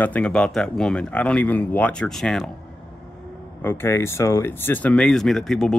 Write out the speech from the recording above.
Nothing about that woman. I don't even watch her channel. Okay, so it just amazes me that people